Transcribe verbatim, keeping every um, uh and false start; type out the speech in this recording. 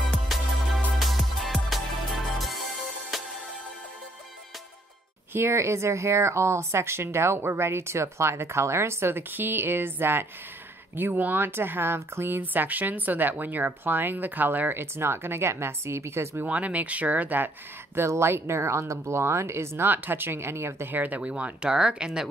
Here is her hair all sectioned out. We're ready to apply the color. So the key is that you want to have clean sections so that when you're applying the color, it's not gonna get messy, because we wanna make sure that the lightener on the blonde is not touching any of the hair that we want dark, and that